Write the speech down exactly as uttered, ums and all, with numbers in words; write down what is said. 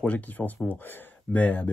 Projet qu'il fait en ce moment. Mais, mais.